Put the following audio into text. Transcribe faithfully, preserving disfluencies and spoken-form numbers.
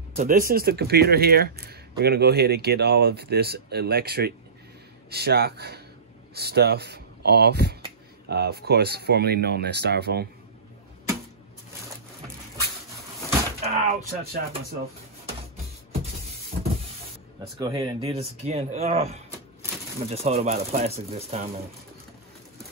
So this is the computer here. We're gonna go ahead and get all of this electric shock stuff off. Uh, of course, formerly known as Styrofoam. Ouch, I shocked myself. Let's go ahead and do this again. Ugh. I'm gonna just hold it by the plastic this time. And